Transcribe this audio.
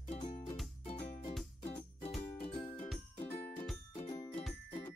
(no speech)